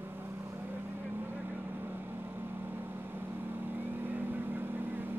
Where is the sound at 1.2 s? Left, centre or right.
Right.